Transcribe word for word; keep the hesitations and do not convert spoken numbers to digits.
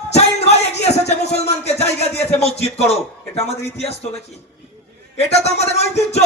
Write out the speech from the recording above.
জৈন ভাই এগিয়ে এসেছে, মুসলমানকে জায়গা দিয়েছে, মসজিদ করো। এটা আমাদের ইতিহাস তো নাকি? এটা তো আমাদের ঐতিহ্য।